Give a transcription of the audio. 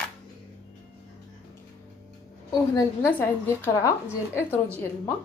وهنا البنات عندي قرعه ديال الاطرو ديال الماء.